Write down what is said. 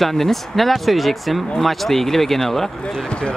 Güçlendiniz. Neler söyleyeceksin maçla ilgili ve genel olarak? Öncelikle.